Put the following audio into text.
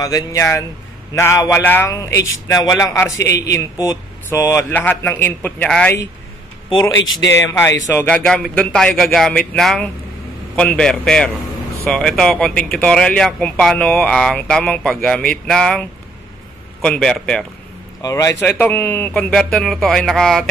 Ganyan na walang RCA input. So lahat ng input niya ay puro HDMI. So doon tayo gagamit ng converter. So ito, konting tutorial yan kung paano ang tamang paggamit ng converter. Alright, so itong converter na to ay naka